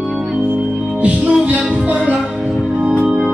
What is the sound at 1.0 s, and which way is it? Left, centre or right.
Music, right.